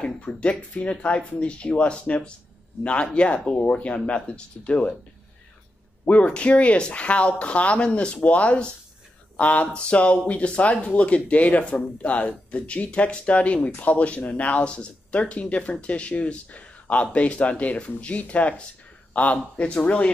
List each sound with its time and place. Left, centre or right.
0.0 s speech: left
6.0 s speech: left